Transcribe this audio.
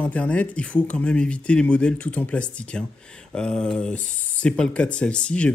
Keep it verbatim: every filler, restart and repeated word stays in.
Internet, il faut quand même éviter les modèles tout en plastique, hein. Euh, c'est pas le cas de celle-ci. J'ai